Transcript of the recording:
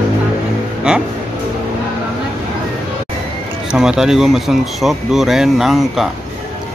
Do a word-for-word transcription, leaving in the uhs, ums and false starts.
Hah? Sama tadi gue mesen sop duren nangka.